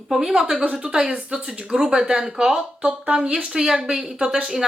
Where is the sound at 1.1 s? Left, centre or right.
Right.